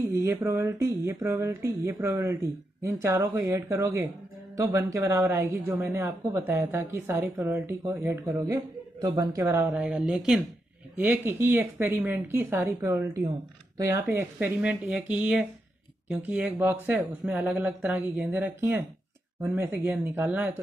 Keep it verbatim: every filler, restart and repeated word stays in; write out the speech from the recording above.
ये प्रोबेबिलिटी, ये प्रोबेबिलिटी, ये प्रोबेबिलिटी, इन चारों को ऐड करोगे तो वन के बराबर आएगी, जो मैंने आपको बताया था कि सारी प्रोबेबिलिटी को ऐड करोगे तो वन के बराबर आएगा। लेकिन एक ही एक्सपेरिमेंट की सारी प्रोबेबिलिटी हो, तो यहाँ पे एक्सपेरिमेंट एक ही है क्योंकि एक बॉक्स है उसमें अलग अलग तरह की गेंदें रखी हैं, उनमें से गेंद निकालना है। तो।